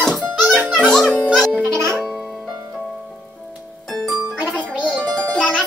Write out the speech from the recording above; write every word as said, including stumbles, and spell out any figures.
¿Estás preparado? Hoy vas a descubrir tu lado más.